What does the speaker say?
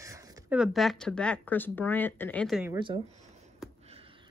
We have a back-to-back Kris Bryant and Anthony Rizzo.